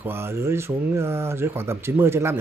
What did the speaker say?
Của dưới xuống dưới khoảng tầm 90 trên 5.